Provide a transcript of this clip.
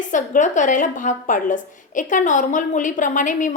सगळं करायला भाग पाडलंस. एका नॉर्मल मुलीप्रमाणे मी.